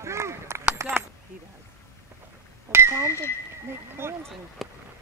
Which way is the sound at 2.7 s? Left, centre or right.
Right.